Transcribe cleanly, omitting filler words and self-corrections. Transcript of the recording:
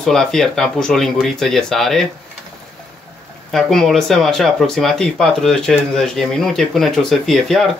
La fiert am pus o linguriță de sare. Acum o lăsăm așa aproximativ 40-50 de minute până ce o să fie fiart.